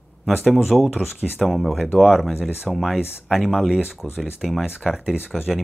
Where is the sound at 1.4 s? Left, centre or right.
Centre.